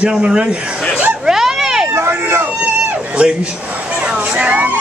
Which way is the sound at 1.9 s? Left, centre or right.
Right.